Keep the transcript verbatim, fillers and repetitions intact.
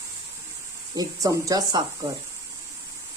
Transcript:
एक चमचा साखर.